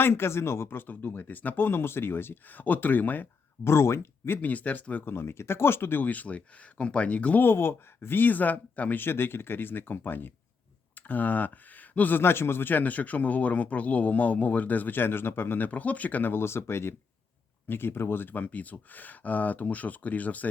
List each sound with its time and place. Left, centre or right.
0.0 s speech: left
3.6 s speech: left
4.4 s speech: left
5.1 s speech: left
7.4 s speech: left
9.0 s speech: left
16.3 s speech: left